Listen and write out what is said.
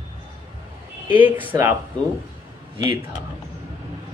एक श्राप तो ये था।